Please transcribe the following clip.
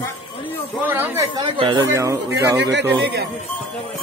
पैदल जाओगे तो।